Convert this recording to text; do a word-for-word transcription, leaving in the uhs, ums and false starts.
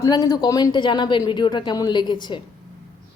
আপনারা কিন্তু কমেন্টে জানাবেন ভিডিওটা কেমন লেগেছে।